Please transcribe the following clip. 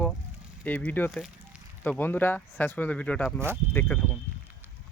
এই ভিডিওতে। তো বন্ধুরা, শেষ পর্যন্ত ভিডিওটা আপনারা দেখতে থাকুন।